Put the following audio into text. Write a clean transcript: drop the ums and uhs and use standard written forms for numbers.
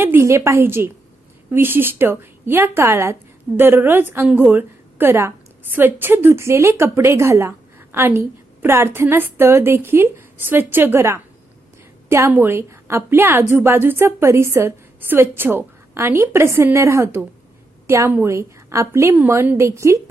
दिले पाहिजे. विशिष्ट या काळात दररोज अंघोळ करा, स्वच्छ धुतलेले कपडे घाला आणि प्रार्थना स्थळ देखील स्वच्छ करा. त्यामुळे आपल्या आजूबाजूचा परिसर स्वच्छ आणि प्रसन्न राहतो. त्यामुळे आपले मन देखील.